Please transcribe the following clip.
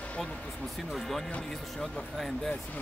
Odluku smo sinoć donijeli, izvršni odbor HND je sinoć.